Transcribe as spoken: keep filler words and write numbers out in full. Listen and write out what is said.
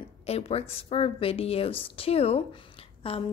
It works for videos too. Um,